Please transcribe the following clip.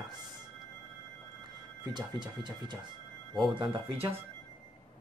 Fichas, fichas, fichas, fichas. Wow, tantas fichas.